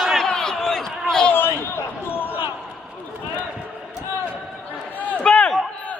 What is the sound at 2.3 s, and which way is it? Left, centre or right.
Basketball bounce, right.